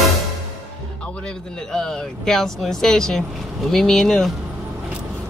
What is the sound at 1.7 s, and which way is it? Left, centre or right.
Speech, centre.